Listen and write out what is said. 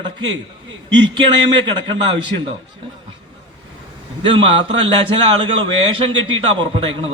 കിടക്ക്, ഇരിക്കണേമേ കിടക്കേണ്ട ആവശ്യമുണ്ടോ? ഇത് മാത്രല്ല, ചില ആളുകൾ വേഷം കെട്ടിയിട്ടാ പുറപ്പെട്ടേക്കണത്.